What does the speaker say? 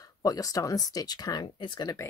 what your starting stitch count is going to be.